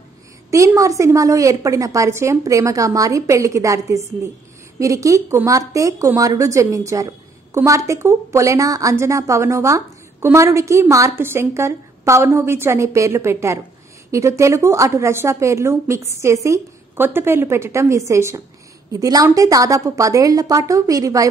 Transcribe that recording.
తీన్మార్ సినిమాలో ఏర్పడిన పరిచయం ప్రేమగా మారి పెళ్లికి దారితీసింది. వీరికి కుమార్తె, కుమారుడు జన్మించారు. కుమార్తెకు పొలెనా అంజనా పవనోవా, కుమారుడికి మార్క్ శంకర్ పవనోవిచ్ అనే పేర్లు పెట్టారు. ఇటు తెలుగు అటు రష్యా పేర్లు మిక్స్ చేసి కొత్త పేర్లు పెట్టడం విశేషం. ఇదిలా ఉంటే దాదాపు 10 ఏళ్ల పాటు వీరి